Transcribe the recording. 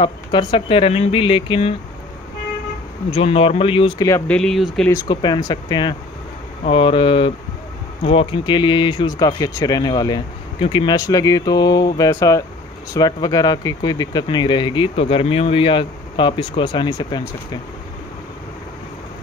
आप कर सकते हैं रनिंग भी, लेकिन जो नॉर्मल यूज़ के लिए, आप डेली यूज़ के लिए इसको पहन सकते हैं। और वॉकिंग के लिए ये शूज़ काफ़ी अच्छे रहने वाले हैं, क्योंकि मैश लगी तो वैसा स्वेट वगैरह की कोई दिक्कत नहीं रहेगी, तो गर्मियों में भी आप इसको आसानी से पहन सकते हैं।